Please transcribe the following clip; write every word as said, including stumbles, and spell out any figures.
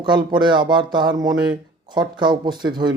কাল পরে আবার তাহার মনে খটকা উপস্থিত হইল।